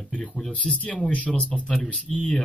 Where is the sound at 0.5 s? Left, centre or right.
Left.